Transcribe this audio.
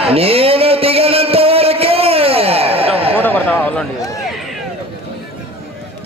నేను దిగనంత వరకే. ఫోటో కొడతావా? అవునండి.